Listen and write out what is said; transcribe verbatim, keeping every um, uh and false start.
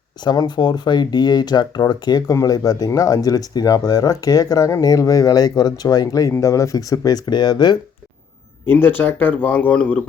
Seven four five DI டிராக்டரோட கேட்கும் விலை பார்த்தீங்கன்னா அஞ்சு லட்சத்தி நாற்பதாயிரரூவா கேட்குறாங்க. நேரில் போய் விலையை குறைச்சி வாங்கிக்கலாம். இந்த விலை ஃபிக்ஸ்டு ப்ரைஸ் கிடையாது. இந்த டிராக்டர் வாங்கணும்னு விருப்பம்.